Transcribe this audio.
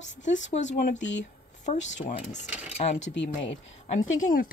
This was one of the first ones to be made. I'm thinking that